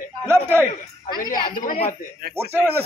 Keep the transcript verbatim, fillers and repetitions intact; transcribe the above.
Left right. வெளியே அந்த பக்கம் பார்த்து. ஒற்றை.